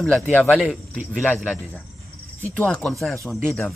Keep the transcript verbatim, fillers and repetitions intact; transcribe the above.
Là, tu as avalé village là déjà. Si toi, comme ça, sont deux dans.